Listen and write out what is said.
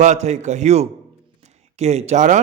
થઈ કહ્યું કે ચારણ.